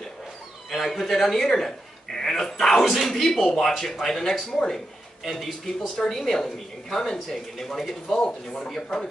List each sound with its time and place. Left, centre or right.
0.7 s a man's voice: centre
2.1 s dog: centre
2.7 s speech: centre
8.2 s speech: left